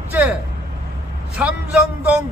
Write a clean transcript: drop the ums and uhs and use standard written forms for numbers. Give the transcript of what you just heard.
삼성동.